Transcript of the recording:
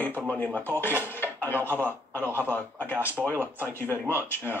Paper money in my pocket, and I'll have a gas boiler. Thank you very much. Yeah.